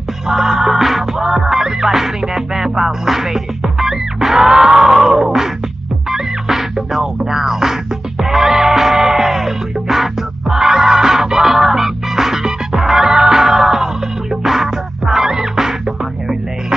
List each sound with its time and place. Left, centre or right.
0.3 s music: centre